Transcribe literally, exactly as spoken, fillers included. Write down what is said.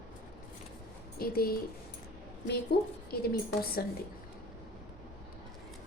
ఇది మీకు, ఇది మీ పర్సన్ది.